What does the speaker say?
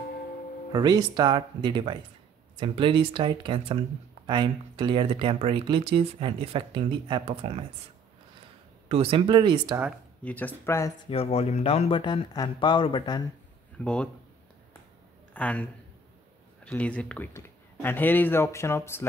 Restart the device. Simply restart can sometimes clear the temporary glitches and affecting the app performance. To simply restart, you just press your volume down button and power button both and release it quickly. And here is the option of